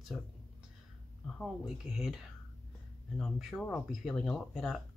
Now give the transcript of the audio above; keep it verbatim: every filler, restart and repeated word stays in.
So a whole week ahead, and I'm sure I'll be feeling a lot better.